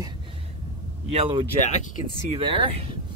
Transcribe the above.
Yellow jack, you can see there.